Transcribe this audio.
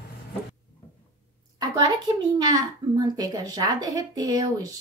Agora que minha manteiga já derreteu e